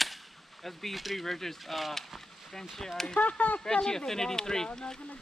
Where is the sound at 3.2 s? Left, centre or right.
Left.